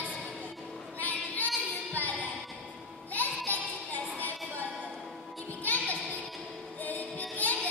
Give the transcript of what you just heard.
Speaker, Nigerian Youth Parliament. Let's take it a step further. He became the Speaker. He became the